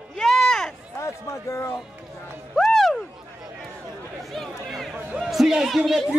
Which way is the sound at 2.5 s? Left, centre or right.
Centre.